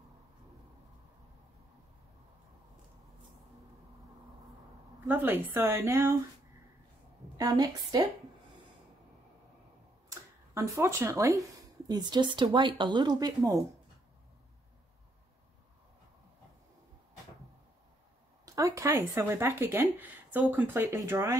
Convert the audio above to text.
Lovely. So now our next step, unfortunately, is just to wait a little bit more. Okay, so we're back again. It's all completely dry.